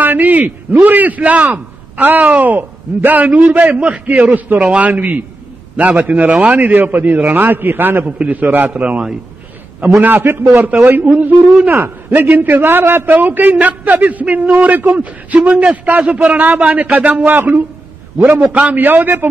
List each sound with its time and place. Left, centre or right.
0.0 s a man's voice: right
8.0 s a man's voice: right
16.0 s a man's voice: centre
16.3 s a man's voice: right